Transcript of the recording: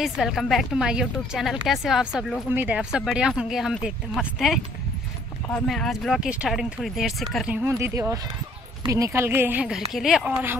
Welcome back to my YouTube channel. कैसे हो आप सब लोग? उम्मीद है आप सब बढ़िया होंगे। हम भी एकदम मस्त हैं। और मैं आज ब्लॉग की स्टार्टिंग थोड़ी देर से कर रही हूँ। दीदी और भी निकल गए हैं घर के लिए और हम।